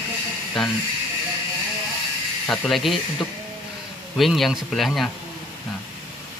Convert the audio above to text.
Dan satu lagi untuk wing yang sebelahnya. Nah.